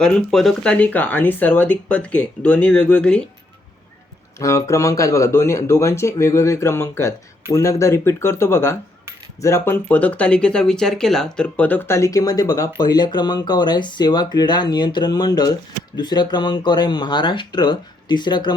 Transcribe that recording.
कारण पदक तालिका आणि सर्वाधिक पदके दोन्ही वेगवेगळी क्रमांक आहेत बघा, दोघांचे वेगवेगळे क्रमांक आहेत. पुन्हा एकदा रिपीट करतो बघा, जर आपण पदक तालिकेचा विचार केला तर पदक तालिकेमध्ये बघा पहिल्या क्रमांकावर आहे सेवा क्रीडा नियंत्रण मंडळ, दुसऱ्या क्रमांकावर आहे महाराष्ट्र, तिसऱ्या क्रमांकावर.